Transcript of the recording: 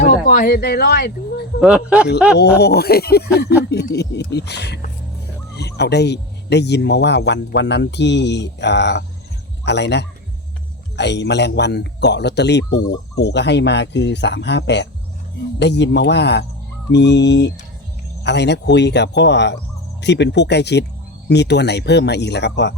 โอปอเฮ็ดได้ร้อย คือโอ้ย เอาได้ยินมาว่าวันนั้นที่อะไรนะ ไอ้แมลงวันเกาะลอตเตอรี่ปู่ก็ให้มาคือ358ได้ยินมาว่ามีอะไรนะคุยกับพ่อที่เป็นผู้ใกล้ชิด มีตัวไหนเพิ่มมาอีกแล้วครับพ่อ